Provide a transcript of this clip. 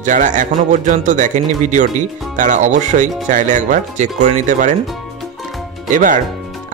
যারা এখনও পর্যন্ত দেখেননি ভিডিওটি, তারা অবশ্যই চাইলে একবার চেক করে নিতে পারেন। এবার।